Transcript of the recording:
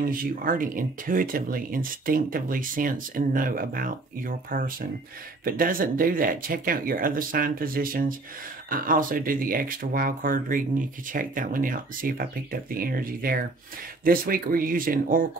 You already intuitively, instinctively sense and know about your person. If it doesn't do that, check out your other sign positions. I also do the extra wild card reading. You can check that one out and see if I picked up the energy there. This week we're using Oracle.